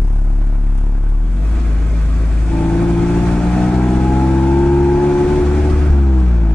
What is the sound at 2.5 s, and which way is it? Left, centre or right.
Vehicle, left.